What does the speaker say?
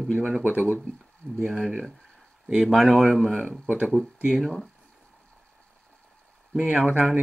පිළිබඳ පොතකුත්, ඒ බණවලම පොතකුත් තියෙනවා. මේ අවසානයේ.